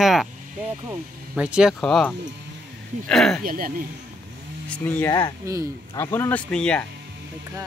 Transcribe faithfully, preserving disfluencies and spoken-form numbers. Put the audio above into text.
Mai chia kho. Sning ya. Ang phono no sning ya.